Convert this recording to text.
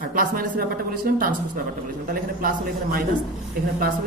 আর plus মাইনাসের ব্যাপারটা বলেছিলাম, ট্রান্সপোজ ব্যাপারটা বলেছিলাম। তাহলে এখানে প্লাস হলে এখানে মাইনাস, এখানে প্লাস হলে।